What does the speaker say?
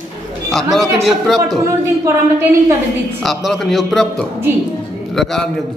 আপনারা কি নিয়োগপ্রাপ্ত? 15 দিন পর আমরা ট্রেনিং তাদের দিচ্ছি। আপনারা কি নিয়োগপ্রাপ্ত? জি। এটা কারা নিয়োগ?